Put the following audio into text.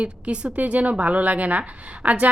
কিছুতেই যেন ভালো লাগে না। আর।